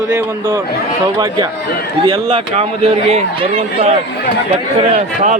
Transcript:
ಒಂದು ಸೌಭಾಗ್ಯ. ಇದು ಎಲ್ಲ ಕಾಮದೇವರಿಗೆ ಬರುವಂಥ ಭಕ್ತರ ಸಾಲು.